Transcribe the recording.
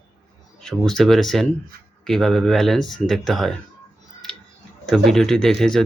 সব বুঝতে পেরেছেন কীভাবে ব্যালেন্স দেখতে হয়। তো ভিডিওটি দেখে যদি